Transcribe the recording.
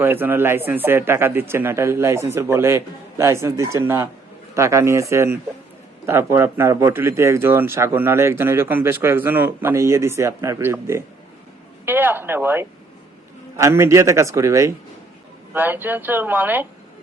কয়েকজনের লাইসেন্সের টাকা দিচ্ছেন না, লাইসেন্সের বলে লাইসেন্স দিচ্ছেন না, টাকা নিয়েছেন। তারপর আপনার বটুলিতে একজন, সাগরনালে একজন, এরকম বেশ কয়েকজনও মানে ইয়ে দিছে আপনার বিরুদ্ধে। কে আপনি ভাই? আমি মিডিয়াতে কাজ করি ভাই। লাইসেন্সের মানে?